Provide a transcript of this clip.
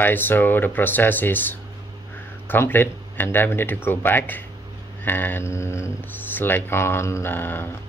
Right, so the process is complete, and then we need to go back and select on.